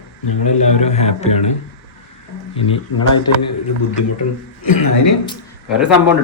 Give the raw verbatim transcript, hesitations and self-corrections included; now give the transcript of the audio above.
ഞങ്ങളെല്ലാവരും ഹാപ്പിയാണ്. ഇനി നിങ്ങളായിട്ട് അതിന് ഒരു ബുദ്ധിമുട്ടുണ്ട്, അതിന് വേറെ സംഭവം ഉണ്ട്.